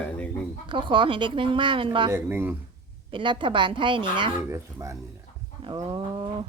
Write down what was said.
เลขหนึ่ง เขาขอให้เลขหนึ่งมาแมันบ่ เลขหนึ่ง เป็นรัฐบาลไทยนี่นะ เลขรัฐบาลนี่แหละ โอ้